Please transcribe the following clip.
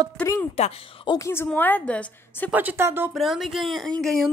30 ou 15 moedas, você pode estar dobrando e ganhando.